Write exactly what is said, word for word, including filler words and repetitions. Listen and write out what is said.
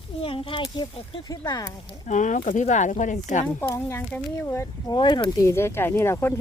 อีหยังถ่ายคลิปก็คือพี่บ่าแท้ อ๋อกับพี่บ่าแล้วก็ได้ เสียงกองหยังก็มีเวิร์ด โอ้ยดนตรีใจใจนี่แหละคน